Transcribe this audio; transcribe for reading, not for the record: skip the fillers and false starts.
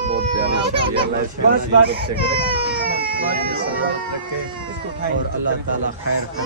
बहुत प्यारी बच्ची है, अल्लाह इसके नसीब अच्छे करे। सलामत रखे और अल्लाह ताला खैर।